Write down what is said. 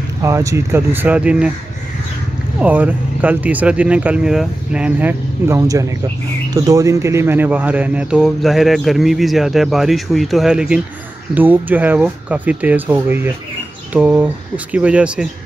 आज ईद का दूसरा दिन है और कल तीसरा दिन है। कल मेरा प्लान है गांव जाने का, तो 2 दिन के लिए मैंने वहाँ रहना है। तो ज़ाहिर है गर्मी भी ज़्यादा है, बारिश हुई तो है लेकिन धूप जो है वो काफ़ी तेज़ हो गई है, तो उसकी वजह से।